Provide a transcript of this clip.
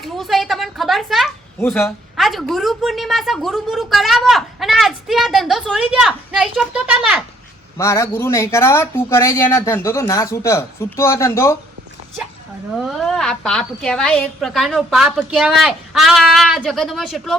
હું છે એ તમને ખબર છે? હું છે? આજ ગુરુ પૂર્ણિમા છે, ગુરુ બુરુ કરાવો અને આજથી આ ધંધો છોડી દો, નહીં શોભતો તમાર. મારા ગુરુ નહીં કરાવવા, તું કરાઈ દે. એના ધંધો તો ના છૂટે, છૂટતો આ ધંધો. અરે, આ પાપ કહેવાય, એક પ્રકારનો પાપ કહેવાય. આ જગતમાં કેટલો.